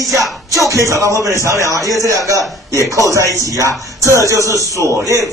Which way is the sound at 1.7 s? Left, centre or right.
Left.